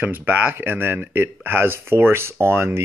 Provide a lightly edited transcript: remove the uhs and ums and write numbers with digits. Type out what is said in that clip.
Comes back, and then it has force on the